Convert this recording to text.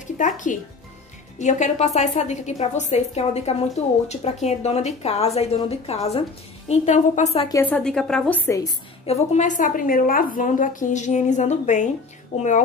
Que tá aqui. E eu quero passar essa dica aqui pra vocês, que é uma dica muito útil pra quem é dona de casa e dono de casa. Então, eu vou passar aqui essa dica pra vocês. Eu vou começar primeiro lavando aqui, higienizando bem o meu